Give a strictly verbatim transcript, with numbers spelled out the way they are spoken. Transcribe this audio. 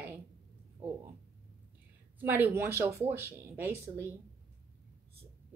Or somebody wants your fortune, basically.